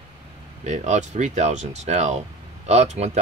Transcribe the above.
Oh, it's 3 thousandths now. Oh, it's 1,000.